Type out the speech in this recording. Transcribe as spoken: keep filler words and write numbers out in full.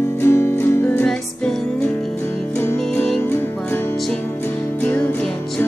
Where I spend the evening watching you get your.